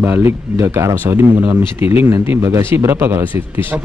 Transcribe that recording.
Balik ke Arab Saudi menggunakan Citilink, nanti bagasi berapa kalau Citilink?